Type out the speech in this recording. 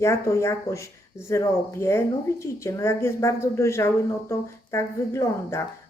Ja to jakoś zrobię. No widzicie, no jak jest bardzo dojrzały, no to tak wygląda.